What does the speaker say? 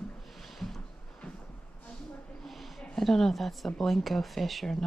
I don't know if that's the Blinko fish or